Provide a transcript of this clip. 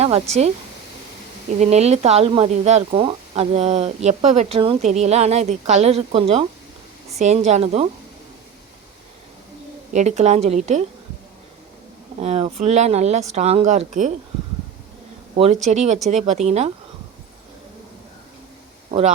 வச்சு இது நெல் தாள் மாதிரி தான் இருக்கும். அதை எப்போ வெட்டணும்னு தெரியலை. ஆனால் இது கலரு கொஞ்சம் சேஞ்ச் ஆனதும் எடுக்கலாம்னு சொல்லிட்டு ஃபுல்லாக நல்லா ஸ்ட்ராங்காக இருக்குது. ஒரு செடி வச்சதே பார்த்திங்கன்னா ஒரு.